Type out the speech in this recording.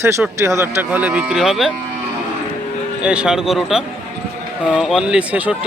66,000 টাকা হলে বিক্রি হবে এই ষাড় গরুটা, অনলি 66।